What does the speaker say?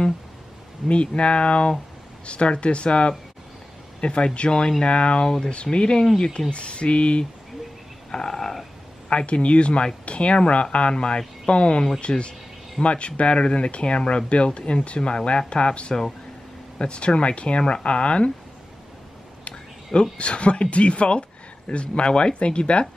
Meet now, start this up. If I join now this meeting, you can see I can use my camera on my phone, which is much better than the camera built into my laptop. So let's turn my camera on. Oh, so by default, there's my wife. Thank you, Beth.